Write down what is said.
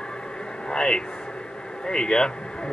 Nice. There you go.